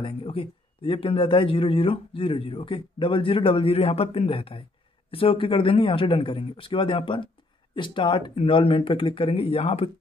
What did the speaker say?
डालेंगे। ओके, तो ये पिन रहता है 0000। ओके, 0000 यहाँ पर पिन रहता है। इसे ओके कर देंगे, यहाँ से डन करेंगे। उसके बाद यहाँ पर स्टार्ट इनरोलमेंट पर क्लिक करेंगे। यहाँ पर।